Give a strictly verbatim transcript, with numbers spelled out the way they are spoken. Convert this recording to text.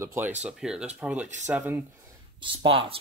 The place up here. There's probably like seven spots.